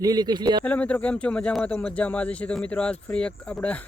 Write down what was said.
લીલી કસલી. Hello મિત્રો, કેમ છો? મજામાં? તો મજામાં જ છે. તો મિત્રો, આજ ફરી એક આપણે.